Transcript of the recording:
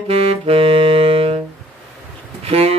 (no speech)